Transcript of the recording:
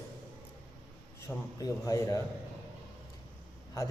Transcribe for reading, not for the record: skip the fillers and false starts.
প্রিয় ভাইরা।